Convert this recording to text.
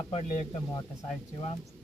सापडले एकदम मोठ्या साईजचे वाम.